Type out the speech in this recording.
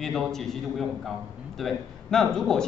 因为都解析度不用很高，对不对？那如果